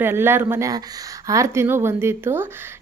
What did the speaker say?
ಎಲ್ಲರ ಮನೆ ಆರತಿನೂ ಬಂದಿತ್ತು.